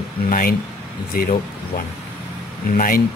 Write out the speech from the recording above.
901 9.